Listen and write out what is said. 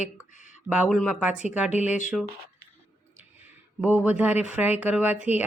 એક બાઉલમાં પાછી કાઢી લેશું. બહુ વધારે ફ્રાય કરવાથી.